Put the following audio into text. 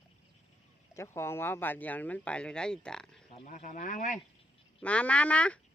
เจ้าของเว้าบาดเดียวมันไปเลยได้อีตา เข้ามา เข้ามาไว้ มา มา มา